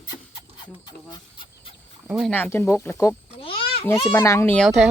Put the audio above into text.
สุกแล้วบ่ โอ้ย น้ำจนบกแล้วกบ เนี่ยสิมานั่งเหนียวแท้